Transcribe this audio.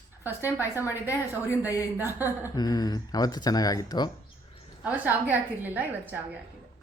First time ಪಾಯಸ ಮಾಡಿದ್ದೆ ಶೌರ್ಯನ ದಯೆಯಿಂದ. ಅವತ್ತು ಚೆನ್ನಾಗಾಗಿತ್ತು. ಅವತ್ತು ಶಾವಿಗೆ ಹಾಕಿರ್ಲಿಲ್ಲ, ಇವತ್ತು ಶಾವಿಗೆ ಹಾಕಿದೆ.